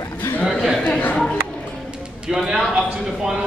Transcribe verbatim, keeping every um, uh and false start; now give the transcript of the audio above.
Okay. You are now up to the final.